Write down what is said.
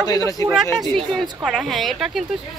পুরাটা সিকোয়েন্স করা। হ্যাঁ, এটা কিন্তু।